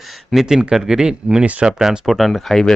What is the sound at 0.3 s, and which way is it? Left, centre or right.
Speech, centre.